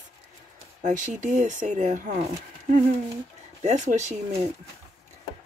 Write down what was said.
Like, she did say that, huh? That's what she meant.